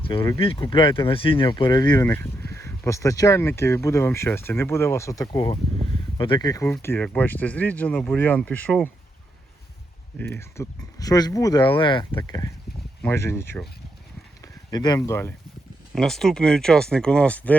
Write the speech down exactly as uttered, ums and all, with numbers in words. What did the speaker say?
Це робіть, купляйте насіння в перевірених постачальників, і буде вам щастя. Не буде у вас отакого, отаких вовків. Як бачите, зріджено, бур'ян пішов. І тут щось буде, але таке, майже нічого. Йдемо далі. Наступний учасник у нас.